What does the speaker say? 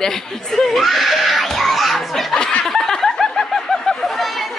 There.